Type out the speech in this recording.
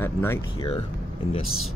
At night here in this